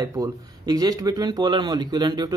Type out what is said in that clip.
Dipole exist between polar molecule and due to